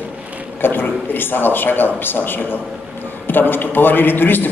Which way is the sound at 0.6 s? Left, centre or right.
Left.